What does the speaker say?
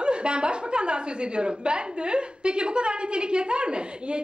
Ben başbakandan söz ediyorum. Ben de. Peki bu kadar nitelik yeter mi?